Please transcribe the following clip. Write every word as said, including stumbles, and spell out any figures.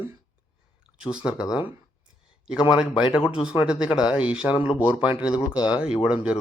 చూస్తున్నారు కదా. ఇక మనకి బయట కూడా చూసుకున్నట్టయితే ఇక్కడ ఈశాన్యంలో బోర్ పాయింట్ అనేది కూడా ఇవ్వడం జరుగుతుంది.